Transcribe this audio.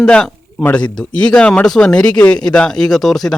ಮಡಿಸಿದ್ದು. ಈಗ ಮಡಿಸುವ ನೆರಿಗೆ ಈಗ ತೋರಿಸಿದ.